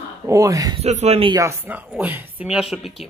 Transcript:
Ой, все с вами ясно. Ой, семья Шупики.